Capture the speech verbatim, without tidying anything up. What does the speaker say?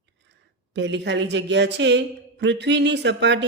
પહેલી ખાલી જગ્યા છે, પૃથ્વીની સપાટી.